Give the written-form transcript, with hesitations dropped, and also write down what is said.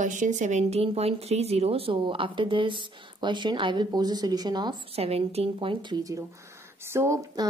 Question 17.30. So after this question, I will post the solution of 17.30. So